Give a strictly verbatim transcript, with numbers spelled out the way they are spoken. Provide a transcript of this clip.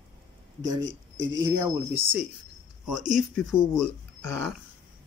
Then the area will be safe. Or if people will are.